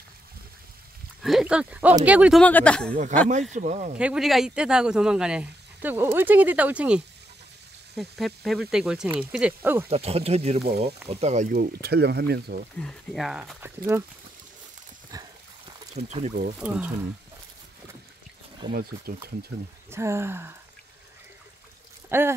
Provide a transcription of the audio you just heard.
또, 개구리 도망갔다. 야, 가만히 있어봐. 개구리가 이때다 하고 도망가네. 저 올챙이도 있다, 올챙이. 배불떼기 올챙이. 그지? 어이구. 자, 천천히 내려봐. 어디다가 이거 촬영하면서. 야, 지금. 천천히 봐, 천천히. 가만있어, 좀 천천히. 자. 아유.